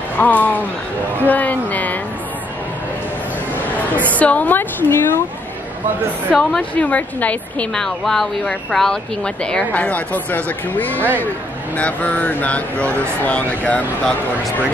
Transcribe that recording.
Oh my goodness. So much new merchandise came out while we were frolicking with the Earhart. I know, I told Sarah, I was like, can we never not go this long again without going to Spring